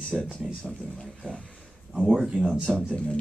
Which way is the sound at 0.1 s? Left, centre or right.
Centre.